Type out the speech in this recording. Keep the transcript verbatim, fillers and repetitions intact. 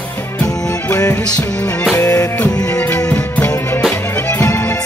有话想欲对你讲。